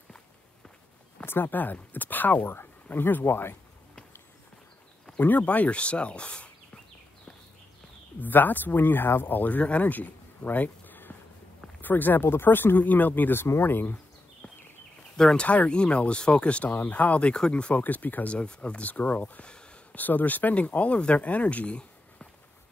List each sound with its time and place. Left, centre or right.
1.2 s speech: left
5.1 s speech: left
8.2 s speech: left
15.1 s speech: centre
15.4 s speech: left
20.0 s speech: left